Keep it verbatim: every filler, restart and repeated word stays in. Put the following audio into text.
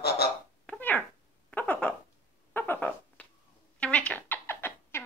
Come here.